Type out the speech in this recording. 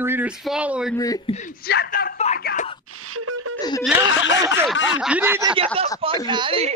Reader's following me. Shut the fuck up! You listen. You need to get the fuck out of here.